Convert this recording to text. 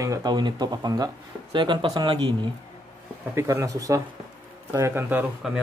Nggak tahu ini top apa enggak. Saya akan pasang lagi ini, tapi karena susah saya akan taruh kamera.